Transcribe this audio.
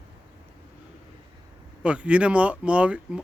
Bak yine mavi.